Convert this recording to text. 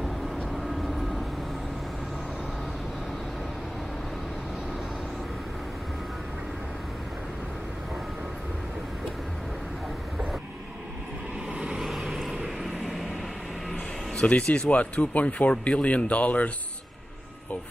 So this is what, $2.4 billion of